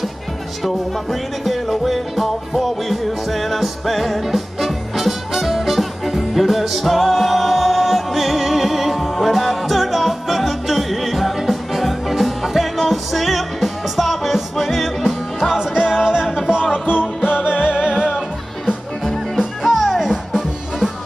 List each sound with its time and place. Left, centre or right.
1.4 s music: centre
15.5 s music: right
19.6 s music: centre